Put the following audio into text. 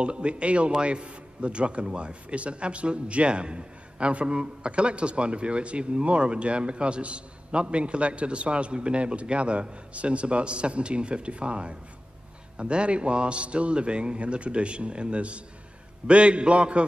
The Alewife, the Drunken Wife. It's an absolute gem. And from a collector's point of view, it's even more of a gem because it's not been collected, as far as we've been able to gather, since about 1755. And there it was, still living in the tradition in this big block